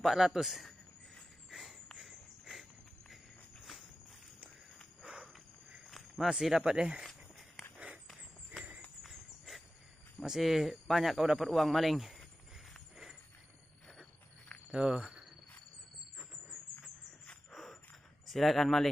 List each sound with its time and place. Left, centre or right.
0.0 s speech: centre
1.5 s a sound: centre
5.0 s a sound: right
6.1 s speech: centre
6.6 s speech: centre
7.0 s walk: centre
7.7 s walk: right
10.2 s speech: centre
14.7 s speech: centre
17.5 s a sound: centre
18.2 s speech: centre